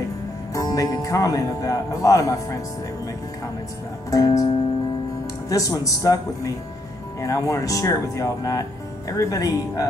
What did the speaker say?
Make a comment about, a lot of my friends today were making comments about Prince. But this one stuck with me, and I wanted to share it with y'all tonight. Everybody